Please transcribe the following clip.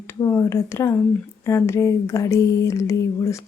ಅವ್ರ ಹತ್ರ ಅಂದರೆ ಗಾಡಿಯಲ್ಲಿ ಓಡಿಸ್ತಾ.